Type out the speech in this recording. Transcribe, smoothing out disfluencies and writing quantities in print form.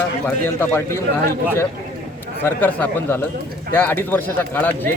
Bharatiya Janata party महायुतीच्या सरकार स्थापन झालं, त्या 2.5 वर्षाच्या काळात जे